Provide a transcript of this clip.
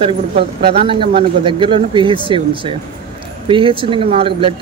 Sir ఇప్పుడు ప్రధానంగా మనకు దగ్గరలోనే పిహెచ్సి ఉంది సార్. పిహెచ్సిని మామూలుగా బ్లడ్.